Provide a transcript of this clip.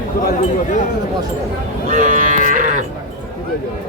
500 কম।